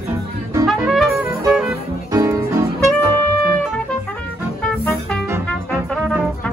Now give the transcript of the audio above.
(no speech)